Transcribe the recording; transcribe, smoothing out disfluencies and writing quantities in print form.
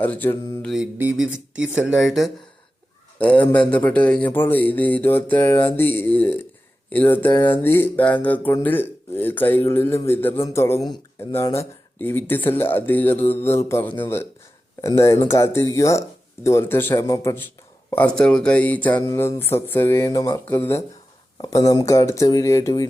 അറിയിച്ചിട്ടുണ്ട്. DBT സെല്ലായിട്ട് ബന്ധപ്പെട്ട് കഴിഞ്ഞപ്പോൾ ഇത് 27-ാം തീയതി ബാങ്ക് അക്കൗണ്ടിൽ കൈകളിലും വിതരണം തുടങ്ങും എന്നാണ് DBT cell അധികൃതർ പറഞ്ഞത്. എന്തായാലും കാത്തിരിക്കുക. ഇതുപോലത്തെ ക്ഷേമ പെൻഷൻ വാർത്തകൾക്കായി ഈ ചാനലൊന്ന് സബ്സ്ക്രൈബ് ചെയ്യാൻ മറക്കരുത്. അപ്പം നമുക്ക് അടുത്ത വീഡിയോ ആയിട്ട് വീണ്ടും.